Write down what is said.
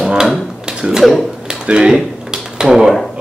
1, 2, 3, 4.